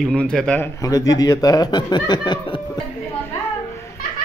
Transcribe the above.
हुनुहुन्छ यता, हाम्रो दिदी यता।